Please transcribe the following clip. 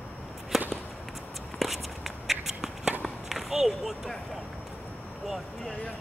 Oh, what the fuck? What? Yeah.